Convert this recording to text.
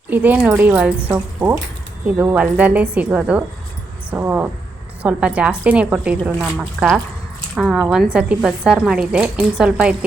ಇದೇ ನೋಡಿ ಹೊಲ್ಸೊಪ್ಪು, ಇದು ಹೊಲದಲ್ಲೇ ಸಿಗೋದು. ಸೊ ಸ್ವಲ್ಪ ಜಾಸ್ತಿನೇ ಕೊಟ್ಟಿದ್ದರು ನಮ್ಮ ಅಕ್ಕ. ಒಂದು ಸತಿ ಬಸ್ಸಾರು ಮಾಡಿದ್ದೆ, ಇನ್ನು ಸ್ವಲ್ಪ.